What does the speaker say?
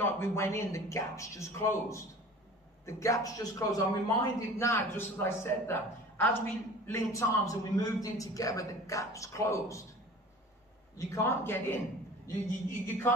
Like we went in, the gaps just closed. The gaps just closed. I'm reminded now, just as I said that, as we linked arms and we moved in together, the gaps closed. You can't get in. You can't.